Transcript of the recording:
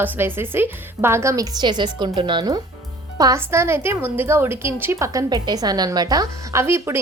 వేసేసి బాగా మిక్స్ చేసేసుకుంటున్నాను. పాస్తానైతే ముందుగా ఉడికించి పక్కన పెట్టేశాను అనమాట. అవి ఇప్పుడు.